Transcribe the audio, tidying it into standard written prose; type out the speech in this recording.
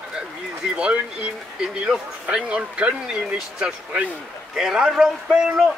Sie wollen ihn in die Luft sprengen und können ihn nicht zersprengen. Querrán romperlo.